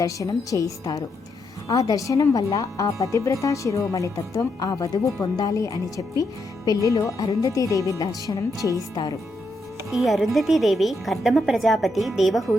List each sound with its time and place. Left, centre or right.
0.0 s speech: left
8.6 s speech: left
9.9 s a woman's voice: centre